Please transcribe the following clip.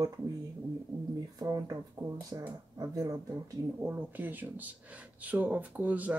What we may found, of course, available in all occasions. So of course,